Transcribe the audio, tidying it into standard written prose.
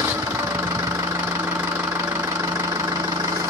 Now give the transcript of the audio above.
(no speech)